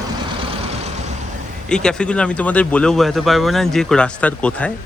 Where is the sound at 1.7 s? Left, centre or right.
Centre.